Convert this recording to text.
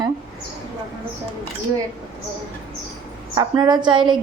আপনারা চাইলে।